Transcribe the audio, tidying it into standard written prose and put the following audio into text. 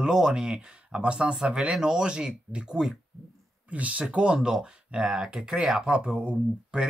Palloni abbastanza velenosi, di cui il secondo che crea proprio un pericolo.